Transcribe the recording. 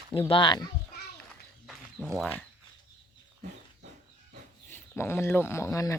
อยู่บ้าน หัว หมองมันล่มหมองอันน่ะ